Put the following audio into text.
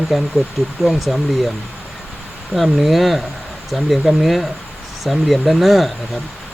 การกดจุดร่องสามเหลี่ยม กล้ามเนื้อสามเหลี่ยมกล้ามเนื้อสามเหลี่ยมด้านหน้านะครับ